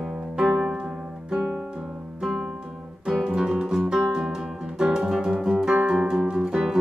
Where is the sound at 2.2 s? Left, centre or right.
Centre.